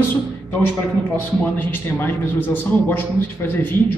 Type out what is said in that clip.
Então eu espero que no próximo ano a gente tenha mais visualização. Eu gosto muito de fazer vídeo.